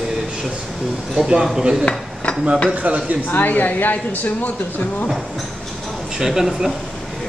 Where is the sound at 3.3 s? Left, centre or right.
Left.